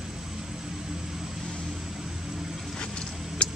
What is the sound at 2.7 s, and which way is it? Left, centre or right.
Vehicle, left.